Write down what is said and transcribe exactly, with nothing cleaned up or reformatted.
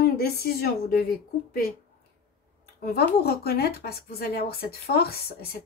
Une décision, vous devez couper. On va vous reconnaître parce que vous allez avoir cette force, cette